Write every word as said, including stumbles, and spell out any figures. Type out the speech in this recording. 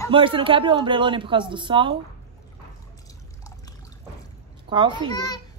Amor, você não quer abrir o ombrelone por causa do sol? Qual, filho?